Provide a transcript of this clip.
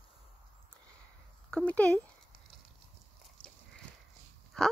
Kommer du?